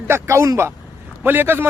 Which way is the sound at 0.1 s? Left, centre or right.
Right.